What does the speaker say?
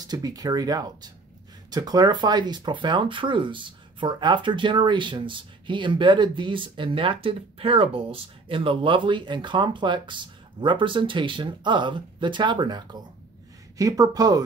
To be carried out. To clarify these profound truths for after generations, he embedded these enacted parables in the lovely and complex representation of the tabernacle. He proposed.